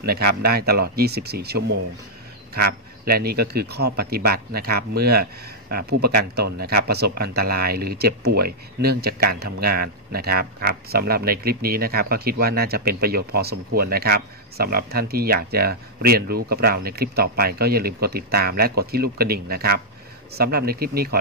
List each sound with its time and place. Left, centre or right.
0.4 s speech: right
3.1 s speech: right